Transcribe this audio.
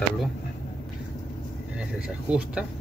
Se ajusta.